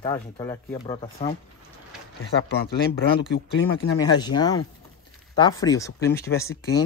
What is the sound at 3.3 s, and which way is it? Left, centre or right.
Speech, left.